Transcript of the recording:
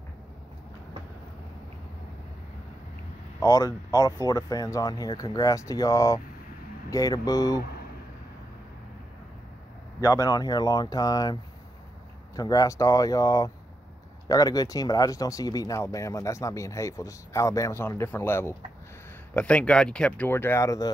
All the Florida fans on here, congrats to y'all. Gator Boo. Y'all been on here a long time. Congrats to all y'all. Y'all got a good team, but I just don't see you beating Alabama. And that's not being hateful. Just Alabama's on a different level. But thank God you kept Georgia out of the